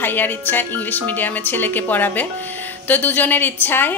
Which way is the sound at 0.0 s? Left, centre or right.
Left.